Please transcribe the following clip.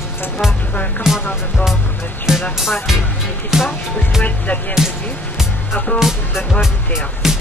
Votre commandant de bord, M. Lafroise et son équipage vous souhaitent la bienvenue à bord de ce vol ITA.